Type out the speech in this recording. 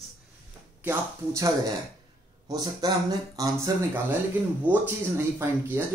क्या पूछा गया है। हो सकता है हमने आंसर निकाला है लेकिन वो चीज नहीं फाइंड किया।